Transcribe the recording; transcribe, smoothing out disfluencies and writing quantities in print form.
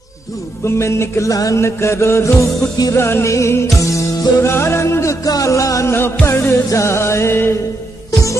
धूप में निकला न करो रूप की रानी, गोरा रंग काला न पड़ जाए।